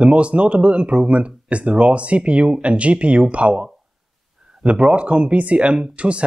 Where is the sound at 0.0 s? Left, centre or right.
Right.